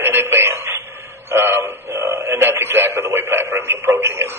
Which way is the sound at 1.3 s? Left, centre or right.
Right.